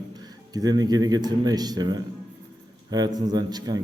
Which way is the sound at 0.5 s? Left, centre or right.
Centre.